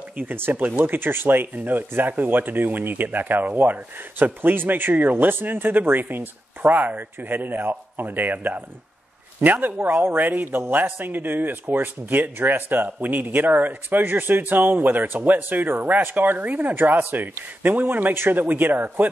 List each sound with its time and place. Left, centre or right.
0.2 s a man's voice: right
18.1 s a man's voice: right